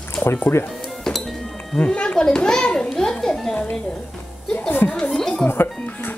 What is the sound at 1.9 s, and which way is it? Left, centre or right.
Children playing, left.